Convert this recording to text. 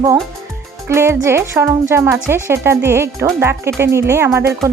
এবং ক্লের যে সরঞ্জাম আছে সেটা দিয়ে একটু দাগ কেটে নিলেই আমাদের।